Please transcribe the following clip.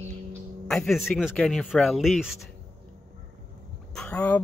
I've been seeing this guy in here for at least probably